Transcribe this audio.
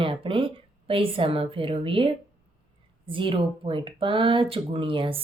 આપણે પૈસામાં ફેરવીએ. 0.5 ગુણ્યા.